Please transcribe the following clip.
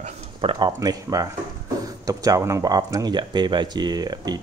ប្រអប់នេះបាទទុកចោលក្នុងប្រអប់ហ្នឹងរយៈពេលប្រហែលជាពី